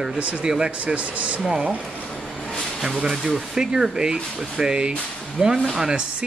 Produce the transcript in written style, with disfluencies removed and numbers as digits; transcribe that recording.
This is the Alexis Small, and we're going to do a figure of 8 with a 1 on a C.